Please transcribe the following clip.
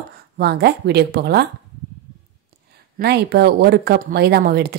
வாங்க வீடியோக்கு போகலாம். நான் இப்போ 1 கப் மைதா மாவு எடுத்துருக்கேன்.